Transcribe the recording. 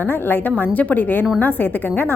லைட்டாக மஞ்சள் பொடி வேணும்னா சேர்த்துக்கோங்க. நான்